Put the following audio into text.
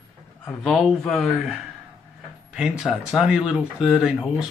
A Volvo Penta. It's only a little 13 horsepower.